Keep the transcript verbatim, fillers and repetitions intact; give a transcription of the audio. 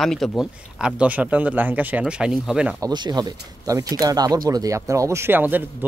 আমি তো বোন, আট দশ হাজার টাকার লেহেঙ্গা সেন শাইনিং হবে না? অবশ্যই হবে। তো আমি ঠিকানাটা আবার বলে দিই, আপনারা অবশ্যই আমাদের।